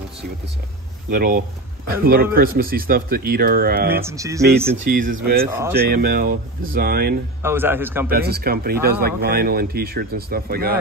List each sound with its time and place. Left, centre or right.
1.1 s speech: right
4.0 s speech: centre
4.7 s speech: right
5.5 s speech: centre
5.9 s speech: right
7.4 s a man's voice: centre
8.1 s speech: right